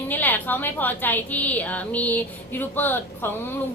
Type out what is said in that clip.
นี่แหละเขาไม่พอใจที่มียูทูบเบอร์ของลุง